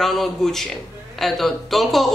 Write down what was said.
Od Gucci. Eto, toliko.